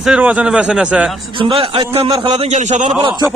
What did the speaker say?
Rivojini bersin esa. Shunda aytgan narxlardan kelishadigan bo'ladi. Ko'p.